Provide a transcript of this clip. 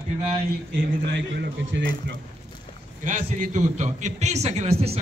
Aprirai e vedrai quello che c'è dentro. Grazie di tutto. E pensa che la stessa